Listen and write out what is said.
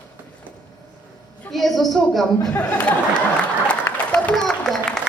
Jezu, słucham. To prawda.